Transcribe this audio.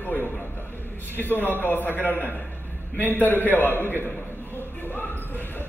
行為を行った。色相の悪化は避けられない。メンタルケアは受けてもらう。